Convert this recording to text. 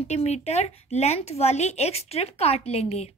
Centimetre length वाली एक strip काट लेंगे।